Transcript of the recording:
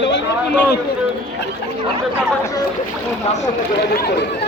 অপেক্ষা করছে, তার সঙ্গে যোগাযোগ করুন।